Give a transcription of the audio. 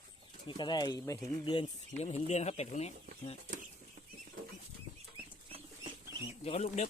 นี่ก็ได้ไปถึงเดือนยังไม่ถึงเดือนครับเป็ดพวกนี้นะ เดี๋ยวก็ลูกเด็บ